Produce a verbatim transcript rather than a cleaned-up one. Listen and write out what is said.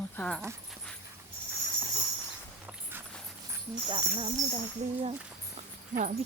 ค่ะ มีอาบน้ำให้ดาวเรือง หาวิ